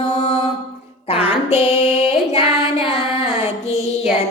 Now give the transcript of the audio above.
ಕಾಂತೆ ಜಾನಕಿಯ.